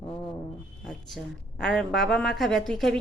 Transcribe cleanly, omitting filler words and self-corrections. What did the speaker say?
ও আচ্ছা, আর বাবা মা খাবে আর তুই খাবি?